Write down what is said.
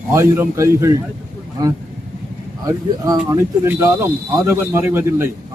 ஆயிரம் கைகள் அணைத்து நின்றாலும் ஆதவன் மறைவதில்லை.